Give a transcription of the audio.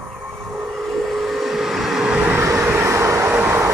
(no speech)